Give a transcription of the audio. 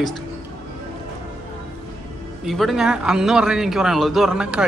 ഇവിടെ ഞാൻ അന്ന് പറഞ്ഞ എനിക്ക് പറയാനുള്ളത്, ഇത് പറഞ്ഞാൽ.